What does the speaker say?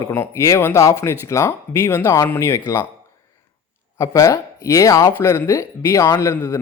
இருக்கணும். ஏ வந்து ஆஃப் பண்ணி வச்சுக்கலாம், பி வந்து ஆன் பண்ணி வைக்கலாம். அப்போ ஏ ஆஃப்ல இருந்து பி ஆன்ல இருந்தது.